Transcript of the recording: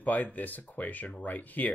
By this equation right here.